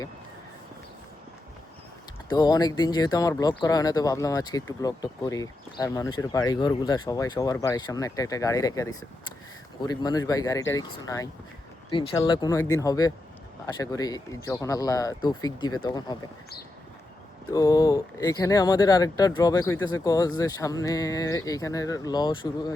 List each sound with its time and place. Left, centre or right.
2.3 s speech: centre
17.5 s speech: centre